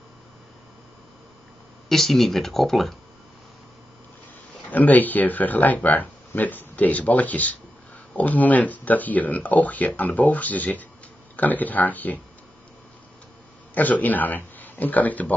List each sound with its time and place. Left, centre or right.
1.9 s speech: centre
4.6 s speech: left
13.7 s speech: left